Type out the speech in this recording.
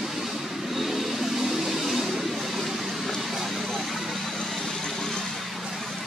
(no speech)